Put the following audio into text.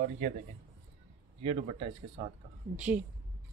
और ये देखें, ये दुपट्टा इसके साथ का। जी।